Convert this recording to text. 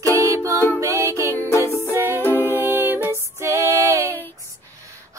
Keep on making the same mistakes.